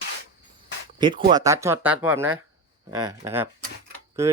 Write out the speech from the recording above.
ผิดขั้วตัดช็อตตัดพร้อมนะ นะครับ คือ